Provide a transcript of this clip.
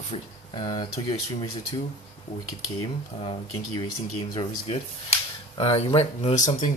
Free. Tokyo Xtreme Racer 2, wicked game. Genki racing games are always good. You might notice something.